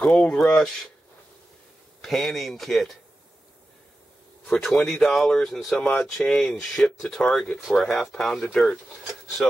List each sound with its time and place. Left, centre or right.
0.0 s speech: centre
2.0 s speech: centre
4.6 s speech: centre
5.8 s speech: centre